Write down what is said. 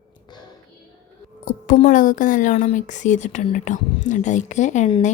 ഉപ്പും മുളകൊക്കെ നല്ലോണം മിക്സ് ചെയ്തിട്ടുണ്ട് കേട്ടോ. എന്നിട്ട് അതിക്ക് എണ്ണ.